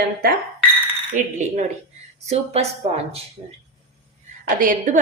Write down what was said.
ಅಂತ ಇಡ್ಲಿ ನೋಡಿ, super sponge ನೋಡಿ, ಅದು ಎದ್ದು.